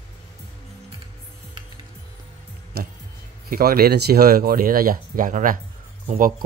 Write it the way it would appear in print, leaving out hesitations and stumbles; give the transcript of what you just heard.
Này, khi các bác để lên xi hơi, các bác để ra gạt nó ra. Còn vào.